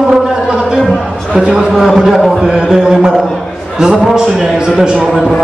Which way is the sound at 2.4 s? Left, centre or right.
Centre.